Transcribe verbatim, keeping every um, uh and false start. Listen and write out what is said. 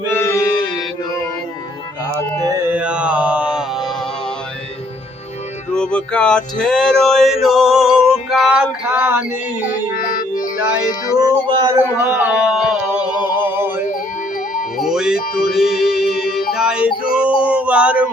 নৌকাতে আয়। ডুব কাঠের ওই নৌকা খানি নাই ডুবার ভয়, ওই তুরি নাই ডুবার।